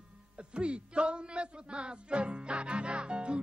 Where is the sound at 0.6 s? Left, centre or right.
Right.